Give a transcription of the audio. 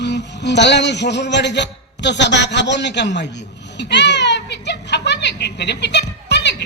তাহলে আমি শ্বশুর বাড়িতে তো সাদা খাবো না কেমন গিয়ে? পিঠে খাবো নাকি করে, পিঠে খাবো নাকি?